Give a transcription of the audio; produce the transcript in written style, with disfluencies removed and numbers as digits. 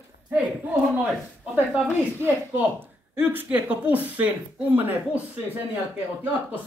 Hei, tuohon noin. Otetaan 5 kiekkoa, yksi kiekko pussiin, kun menee pussiin, sen jälkeen oot jatkossa.